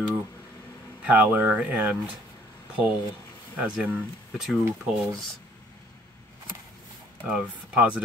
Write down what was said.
Pallor and pole, as in the two poles of positive.